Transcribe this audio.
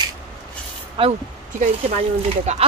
아유, 비가 이렇게 많이 오는데 내가.